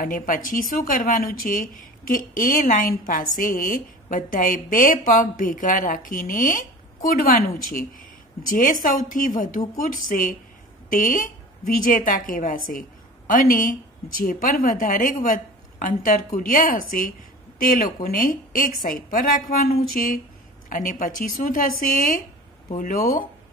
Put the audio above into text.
અને પછી શું કરવાનું છે કે એ લાઈન પાસે બધાએ બે પગ ભેગા રાખીને કૂદવાનું છે. જે સૌથી વધુ કૂદશે તે વિજેતા કહેવાશે અને જે પણ વધારે અંતર કૂદ્યા હશે તે લોકોને એક સાઈડ પર રાખવાનું છે. અને પછી શું થશે, બોલો?